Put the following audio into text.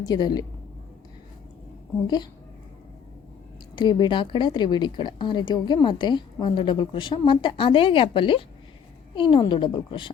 ಮಧ್ಯದಲ್ಲಿ ಹೋಗಿ 3 ಬೀಡ್ ಆ ಕಡೆ, 3 ಬೀಡ್ ಈ ಕಡೆ, ಆ ರೀತಿ ಹೋಗಿ ಮತ್ತೆ ಒಂದು ಡಬಲ್ ಕ್ರೋಶ, ಮತ್ತು ಅದೇ ಗ್ಯಾಪಲ್ಲಿ ಇನ್ನೊಂದು ಡಬಲ್ ಕ್ರೋಶ.